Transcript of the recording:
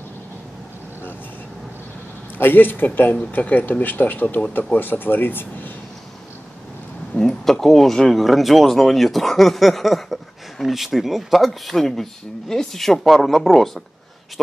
А есть какая-то мечта что-то вот такое сотворить? Ну, такого же грандиозного нету мечты. Ну, так что-нибудь. Есть еще пару набросок.